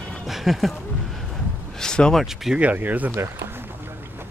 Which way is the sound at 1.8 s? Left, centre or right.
Centre.